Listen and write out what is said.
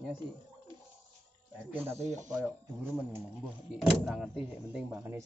Sih yakin, tapi koyo dhuwur men ngono. Mbuh iki ora ngerti, sing penting bahane.